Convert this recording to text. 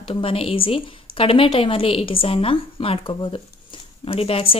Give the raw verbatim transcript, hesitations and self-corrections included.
ತುಂಬಾ ಈಸಿ, ಕಡಿಮೆ ಟೈಮಲ್ಲಿ ಈ ಡಿಸೈನ್ನ ಮಾಡ್ಕೋಬೋದು. ನೋಡಿ, ಬ್ಯಾಕ್ ಸೈಡ್.